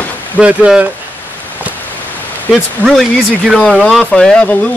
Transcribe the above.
But it's really easy to get on and off. I have a little